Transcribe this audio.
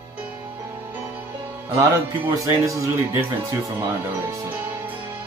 A lot of people were saying this is really different too from Lana Del Rey, so.